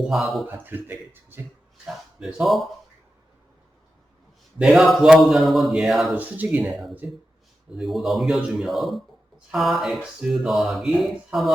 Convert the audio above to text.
5하고 같을 때겠지, 그지? 자, 그래서 내가 구하고자 하는 건 얘하고 수직이네요, 그지? 그래서 이거 넘겨주면 4x 더하기 3y.